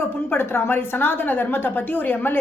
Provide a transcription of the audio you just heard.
புண்படுத்துற மாதிரி சனாதன தர்மத்தை பற்றி ஒரு எம்எல்ஏ.